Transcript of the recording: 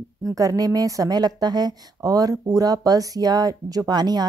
करने में समय लगता है और पूरा पस या जो पानी आ।